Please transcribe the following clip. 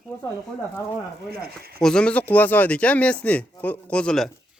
Quvasoyda qo'ylar, Farg'onani qo'ylar. O'zimizni Quvasoyda ekan, местный qo'zilar.